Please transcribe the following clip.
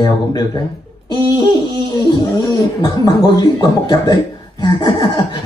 Cũng được đấy. Mà ngồi duyên qua một chập đây.